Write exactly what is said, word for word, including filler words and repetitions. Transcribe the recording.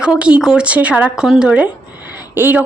দেখো কি করছে সারাক্ষণ ধরে। এই।